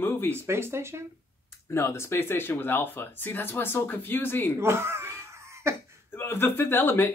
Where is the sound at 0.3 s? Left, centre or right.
Right.